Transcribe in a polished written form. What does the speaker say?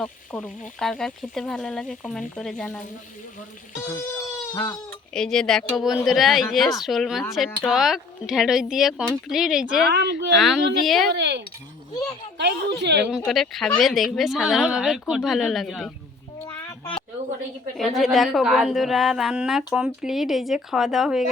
টক করব। কার কার খেতে ভালো লাগে কমেন্ট করে জানাবে। এই যে দেখো বন্ধুরা, এই যে শোল মাছের টক ঢেঁড়স দিয়ে কমপ্লিট। এই যে আম দিয়ে এরকম করে খাবে, দেখবে সাধারণভাবে খুব ভালো লাগবে। এই যে দেখো বন্ধুরা, রান্না কমপ্লিট। এই যে খাওয়া দাওয়া হয়ে।